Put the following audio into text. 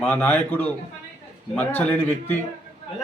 మా నాయకుడు మచ్చలేని వ్యక్తి.